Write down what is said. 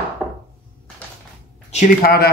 Chili powder.